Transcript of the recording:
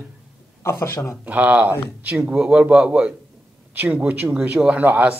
Afar shanaad. Ha, jingwo walba, jingwo, jingwo, wax noocaas.